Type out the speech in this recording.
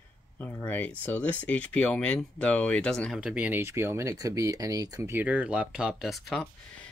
Alright, so this HP Omen, though it doesn't have to be an HP Omen, it could be any computer, laptop, desktop.